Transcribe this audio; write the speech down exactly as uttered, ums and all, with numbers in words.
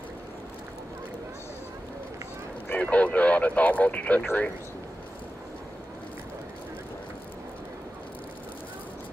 Vehicles are on a nominal trajectory.